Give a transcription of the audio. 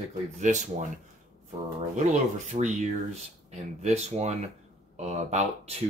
Particularly this one for a little over 3 years, and this one about 2.